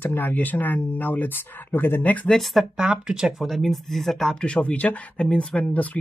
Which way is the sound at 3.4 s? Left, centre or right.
Centre.